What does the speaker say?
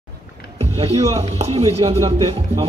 野球はチーム一丸となって守